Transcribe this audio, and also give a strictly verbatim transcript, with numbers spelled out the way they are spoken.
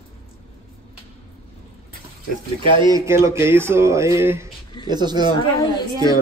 Explica ahí qué es lo que hizo ahí. Eso es Ay,